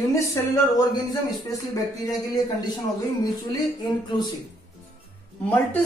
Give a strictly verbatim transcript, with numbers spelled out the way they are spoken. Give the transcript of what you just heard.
Unicellular organism specially bacteria के लिए condition हो गई mutually inclusive. Multi.